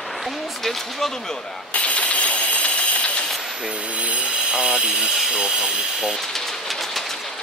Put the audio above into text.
公司连图标都没有的。阿联酋航空。